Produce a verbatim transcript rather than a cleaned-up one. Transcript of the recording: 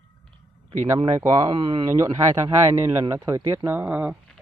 Vì năm nay có nhuận hai tháng hai nên là nó thời tiết nó.